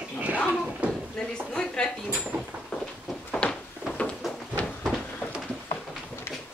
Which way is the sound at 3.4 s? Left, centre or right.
Left.